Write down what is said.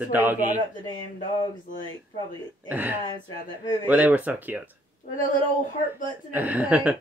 The doggy. Brought up the damn dogs like probably 8 times throughout that movie. Well, they were so cute. With their little heart butts and everything.